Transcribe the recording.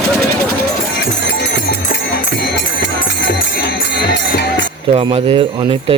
তো আমাদের অনেকটা।